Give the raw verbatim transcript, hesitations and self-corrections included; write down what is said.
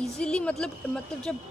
Easily मतलब मतलब जब।